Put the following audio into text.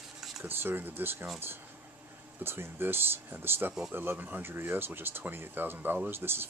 Considering the discount between this and the Step Up 1100 ES, which is $28,000, this is